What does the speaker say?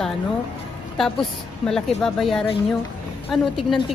Tapos malaki babayaran nyo. Ano, tignan.